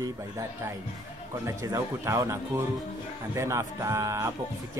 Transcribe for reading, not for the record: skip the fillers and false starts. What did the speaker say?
By that time kwa tunacheza huku Tao Nakuru, and then after hapo kufikia.